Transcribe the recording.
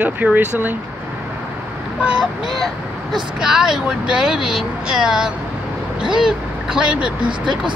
Up here recently? Well, me and this guy were dating, and he claimed that his dick was